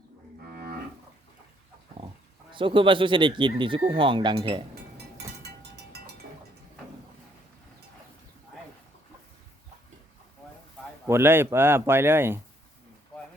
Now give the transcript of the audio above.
อ๋อ สูคือว่าสูสิได้กินติ สูคือฮ้องดังแท้ ปลดเลย เออ ปล่อยเลย